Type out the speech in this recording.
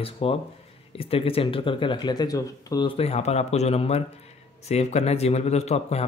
इसको आप इस तरीके से एंटर करके रख लेते हैं। जो तो दोस्तों यहाँ पर आपको जो नंबर सेव करना है जीमेल पे दोस्तों आपको यहाँ।